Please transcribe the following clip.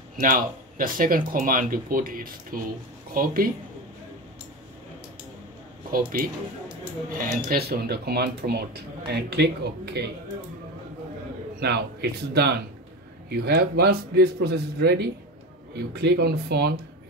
Now the second command to put is to copy and paste on the command prompt and click OK. Now it's done. You have, once this process is ready, you click on the phone.